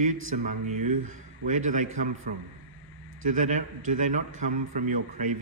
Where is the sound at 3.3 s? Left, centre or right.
Centre.